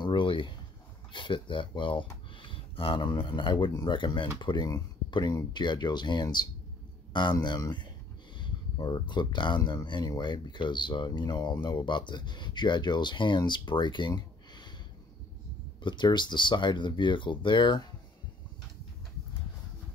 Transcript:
Really fit that well on them, and I wouldn't recommend putting G.I. Joe's hands on them or clipped on them anyway, because you know, I'll know about the G.I. Joe's hands breaking. But there's the side of the vehicle there.